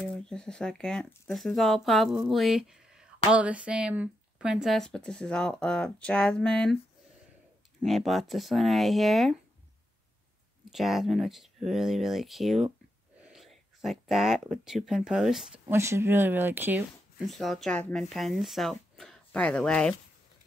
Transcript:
Just a second. This is all probably all of the same princess, but this is all of Jasmine. I bought this one right here. Jasmine, which is really, really cute. It's like that with two pin posts, which is really, really cute. It's all Jasmine pins, so by the way.